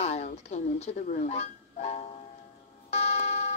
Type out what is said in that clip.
Child came into the room.